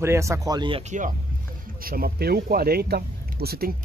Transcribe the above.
Comprei essa colinha aqui, ó. Chama PU40. Você tem